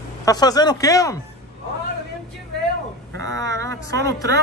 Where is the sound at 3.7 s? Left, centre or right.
Centre.